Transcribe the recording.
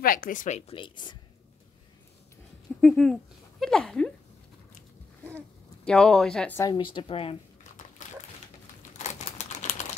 Back this way, please. Hello. Oh, is that so, Mr. Brown?